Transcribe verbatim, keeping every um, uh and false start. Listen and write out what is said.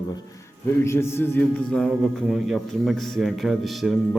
Ve ücretsiz yıldızname bakımı yaptırmak isteyen kardeşlerim